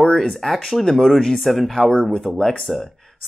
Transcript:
Is actually the Moto G7 Power with Alexa. So